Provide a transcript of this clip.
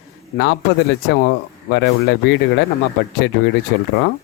40 லட்சம் வர உள்ள வீடுகளை நம்ம பட்ஜெட் வீடு சொல்கிறோம்.